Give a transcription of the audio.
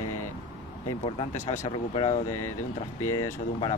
É importante saberse recuperado de un traspiés o de un.